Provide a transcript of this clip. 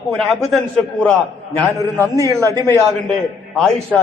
അബ്ദൻ ശക്കൂറ, ഞാനൊരു നന്ദിയുള്ള അടിമയാകണ്ടേ? ആയിഷ.